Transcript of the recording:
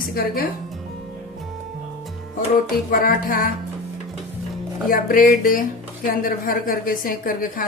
करके और रोटी, पराठा या ब्रेड के अंदर भर करके सेक करके खा।